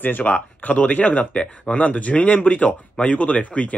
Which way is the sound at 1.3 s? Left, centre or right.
Left.